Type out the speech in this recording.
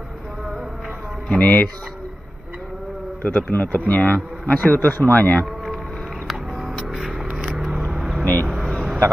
Ini tutup penutupnya masih utuh semuanya. Nih.